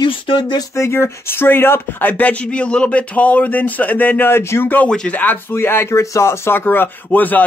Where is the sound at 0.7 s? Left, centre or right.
Left.